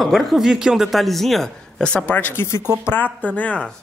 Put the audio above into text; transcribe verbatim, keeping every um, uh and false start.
Agora que eu vi aqui um detalhezinho, ó, essa parte aqui ficou prata, né?